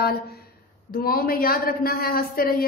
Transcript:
दुआओं में याद रखना है, हंसते रहिए।